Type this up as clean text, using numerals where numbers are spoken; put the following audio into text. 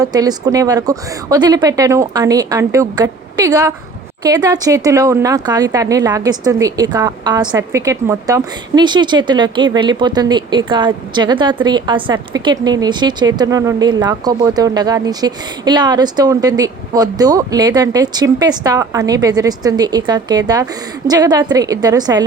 తెలుసుకునే వరకు వదిలిపెట్టను అని అంటూ గట్టిగా కేదార్ చేతిలో ఉన్న కాగితాన్ని లాగేస్తుంది. ఇక ఆ సర్టిఫికెట్ మొత్తం నిషి చేతిలోకి వెళ్ళిపోతుంది. ఇక జగదాత్రి ఆ సర్టిఫికెట్ని నిషి చేతిలో నుండి లాక్కోబోతూ ఉండగా నిషి ఇలా అరుస్తూ ఉంటుంది, వద్దు లేదంటే చింపేస్తా అని బెదిరిస్తుంది. ఇక కేదార్ జగదాత్రి ఇద్దరు సైలెంట్.